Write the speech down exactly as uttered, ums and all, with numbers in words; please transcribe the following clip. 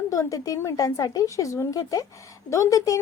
दोन ते तीन मिनिटांसाठी शिजवून घेते. दोन ते तीन.